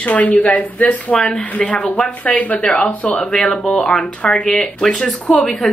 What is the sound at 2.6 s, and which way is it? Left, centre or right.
Speech, centre.